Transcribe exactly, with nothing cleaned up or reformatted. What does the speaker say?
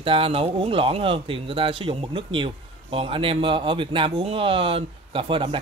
Ta nấu uống loãng hơn thì người ta sử dụng mực nước nhiều. Còn anh em ở Việt Nam uống cà phê đậm đặc.